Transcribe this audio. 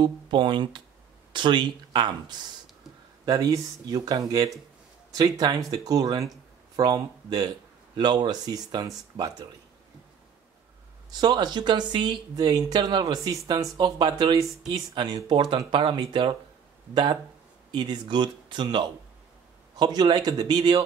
2.3 amps. That is, you can get 3 times the current from the low resistance battery. So as you can see, the internal resistance of batteries is an important parameter that it is good to know. Hope you liked the video.